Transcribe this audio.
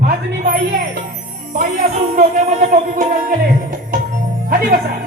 आज me by आहे, बाई असून डोक्यामध्ये टोपी परिधान केले. खाली बसा.